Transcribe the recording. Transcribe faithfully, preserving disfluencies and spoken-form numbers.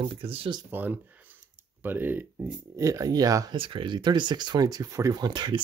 Because it's just fun. But it, it yeah, it's crazy. thirty-six, twenty-two, forty-one, thirty.